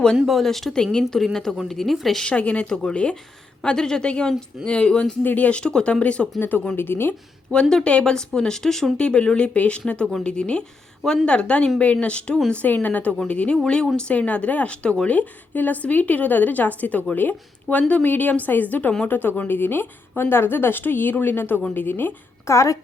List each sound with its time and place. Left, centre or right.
0.3 s speech: centre
2.2 s speech: left
5.2 s speech: left
5.5 s speech: centre
6.7 s speech: left
7.5 s speech: centre; by 22.1 s left
22.4 s a woman's voice: left